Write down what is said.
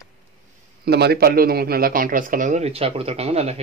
இந்த மாதிரி பல்லு வந்து உங்களுக்கு நல்லா கான்ட்ராஸ்ட் கலர் ரிச்சாக கொடுத்துருக்காங்க. நல்லா.